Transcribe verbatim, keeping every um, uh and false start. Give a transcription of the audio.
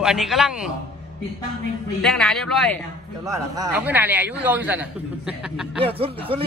อันนี้กำลัง แต่งหน้าเรียบร้อย เรียบร้อยแล้วครับ เอาขึ้นหน้าแหล่อยู่เราอยู่สั่นน่ะ เนี่ยสุดสุด